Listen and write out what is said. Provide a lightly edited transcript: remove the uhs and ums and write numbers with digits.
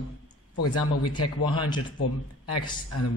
For example, we take 100 for x and